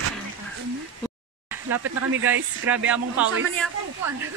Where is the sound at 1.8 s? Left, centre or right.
Right.